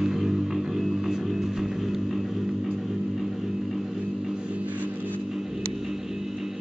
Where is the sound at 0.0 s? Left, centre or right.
Centre.